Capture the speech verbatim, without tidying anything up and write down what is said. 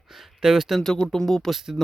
त्यावेळेस त्यांचं कुटुंब उपस्थित.